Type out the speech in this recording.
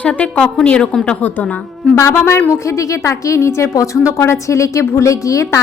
সাথে কখনই এরকমটা হতো না। বাবা মায়ের মুখের দিকে তাকিয়ে নিজের পছন্দ করা ছেলেকে ভুলে গিয়ে।